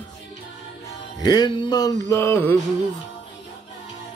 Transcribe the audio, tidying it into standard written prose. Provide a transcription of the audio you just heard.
In my love.